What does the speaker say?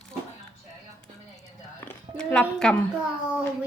รับกรรม